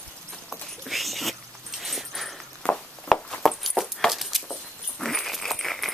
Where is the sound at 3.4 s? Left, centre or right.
Centre.